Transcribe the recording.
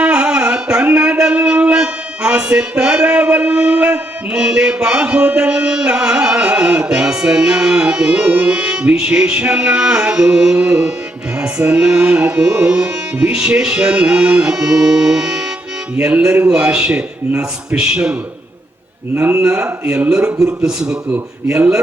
ತನ್ನದಲ್ಲ, ಆಸೆ ತರವಲ್ಲ, ಮುಂದೆ ಬಾಹುದಲ್ಲ. ದಾಸನಾಗೋ ವಿಶೇಷನಾಗೋ, ದಾಸನಾಗೋ ವಿಶೇಷನಾಗೋ. ಎಲ್ಲರಿಗೂ ಆಸೆ, ನಾ ಸ್ಪೆಷಲ್, ನನ್ನ ಎಲ್ಲರೂ ಗುರುತಿಸ್ಬೇಕು, ಎಲ್ಲರೂ.